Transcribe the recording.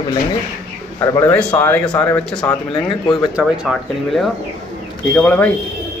मिलेंगे। अरे बड़े भाई सारे के सारे बच्चे साथ मिलेंगे, कोई बच्चा भाई छांट के नहीं मिलेगा, ठीक है बड़े भाई।